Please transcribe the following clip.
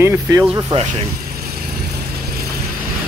Feels refreshing.